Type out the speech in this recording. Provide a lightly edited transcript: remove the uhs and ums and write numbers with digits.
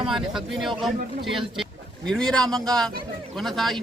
సద్వినియోగం నిర్విరామంగా కొనసాగి.